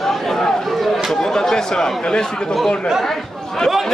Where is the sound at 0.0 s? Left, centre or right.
Centre.